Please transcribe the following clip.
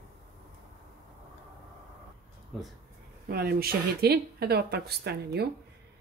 Voilà المشاهدين، هذا هو الطاكوس تاعنا اليوم.